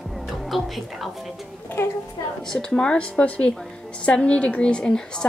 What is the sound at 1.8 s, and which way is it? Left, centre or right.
Speech, left.